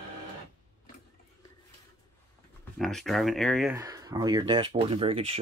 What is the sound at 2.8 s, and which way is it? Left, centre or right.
Speech, centre.